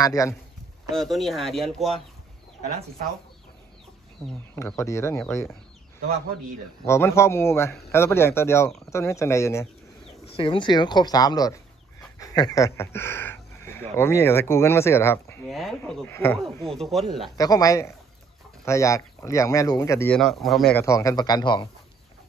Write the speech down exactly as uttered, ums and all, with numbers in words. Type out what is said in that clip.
ห้าเดือน เออตัวนี้หาเดือนกว่ากำลังสิเซา อืมก็พอดีแล้วเนี่ยไป แต่ว่าพอดีเลย บอกมันพ่อมูไหมถ้าเราไปเลี้ยงตัวเดียวต้นนี้จังไดอยู่เนี่ยซื้อมันซื้อมันครบสามโหลด โอ้มีแต่กูเงินมาซื้อเหรอครับ แหม่เขาก็กูกูทุกคนล่ะ แต่ข้อหมายถ้าอยากเลี้ยงแม่ลูกมันก็ดีเนาะเพราะแม่กับทองกันประกันทอง